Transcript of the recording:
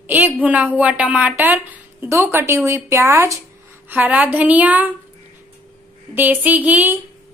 एक भुना हुआ टमाटर, 2 कटी हुई प्याज, हरा धनिया, देसी घी।